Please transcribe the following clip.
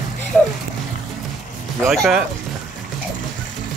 You like that?